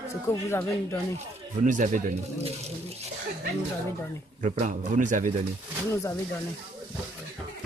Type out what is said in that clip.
Ce que vous avez nous donné. Vous nous avez donné. Vous nous avez donné. Reprends. Vous nous avez donné. Vous nous avez donné.